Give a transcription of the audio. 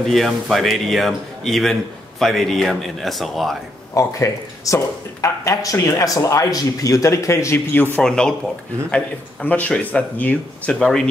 570M, 580M, even 580M in SLI. Okay, so actually an SLI GPU, dedicated GPU for a notebook. Mm-hmm. I'm not sure, is that new? Is it very new?